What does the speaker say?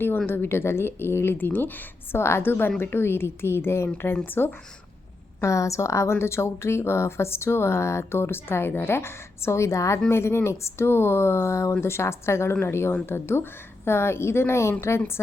ಒಂದು ವಿಡಿಯೋದಲ್ಲಿ ಹೇಳಿದ್ದೀನಿ. ಸೊ ಅದು ಬಂದುಬಿಟ್ಟು ಈ ರೀತಿ ಇದೆ ಎಂಟ್ರೆನ್ಸು. ಸೊ ಆ ಒಂದು ಚೌಟ್ರಿ ಫಸ್ಟು ತೋರಿಸ್ತಾ ಇದ್ದಾರೆ. ಸೊ ಇದಾದಮೇಲೆ ನೆಕ್ಸ್ಟು ಒಂದು ಶಾಸ್ತ್ರಗಳು ನಡೆಯುವಂಥದ್ದು. ಇದನ್ನು ಎಂಟ್ರೆನ್ಸ್.